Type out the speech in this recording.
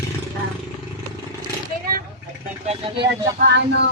Ah. Okay na. Sige, at saka ano,